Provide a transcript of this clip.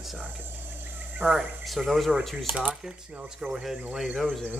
Socket. All right, so those are our two sockets. Now let's go ahead and lay those in.